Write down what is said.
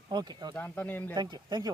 Okay. దాంట్లోనే ఏం లేదు. Thank you, thank you.